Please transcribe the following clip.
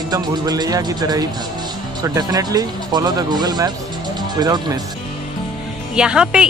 एकदम भूल भुलैया की तरह ही था। So definitely follow the Google Maps without miss. यहाँ पे।